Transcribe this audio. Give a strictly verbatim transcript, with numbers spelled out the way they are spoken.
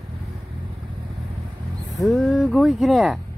すごい綺麗。